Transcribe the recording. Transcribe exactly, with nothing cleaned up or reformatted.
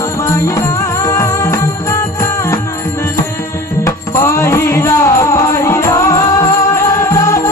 पाहिला नंदाचा नंदन. पाहिला पाहिला.